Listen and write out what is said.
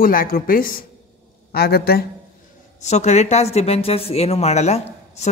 Lakh rupees ಆಗುತ್ತೆ. So creditors debentures ಏನು ಮಾಡಲ್ಲ. ಸೊ.